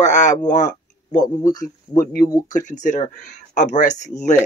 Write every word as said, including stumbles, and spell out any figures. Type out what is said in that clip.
I want what we could, what you could consider a breast lift.